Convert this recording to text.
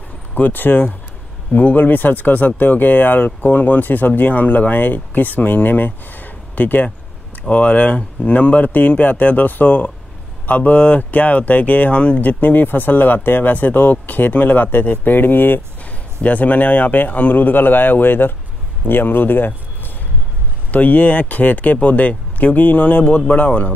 कुछ गूगल भी सर्च कर सकते हो कि यार कौन कौन सी सब्जियां हम लगाएं किस महीने में, ठीक है। और नंबर 3 पे आते हैं दोस्तों। अब क्या होता है कि हम जितनी भी फसल लगाते हैं, वैसे तो खेत में लगाते थे, पेड़ भी, जैसे मैंने यहाँ पे अमरूद का लगाया हुआ है, इधर ये अमरूद का है, तो ये हैं खेत के पौधे, क्योंकि इन्होंने बहुत बड़ा होना।